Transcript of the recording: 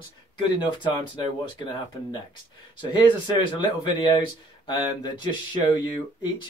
Good enough time to know what's going to happen next. So here's a series of little videos that just show you each